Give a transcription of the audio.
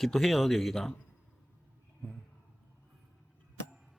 해요, 여기가.